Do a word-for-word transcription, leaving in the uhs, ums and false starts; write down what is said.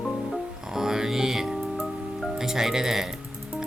อ๋อ นี่ ให้ใช้ได้แต่